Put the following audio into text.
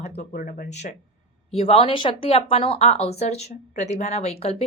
મહત્વપૂર્ણ બનશે. યુવાઓને શક્તિ આપવાનો આ અવસર છે. પ્રતિભાના વૈકલ્પિક.